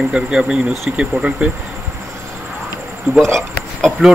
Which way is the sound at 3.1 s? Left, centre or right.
Right.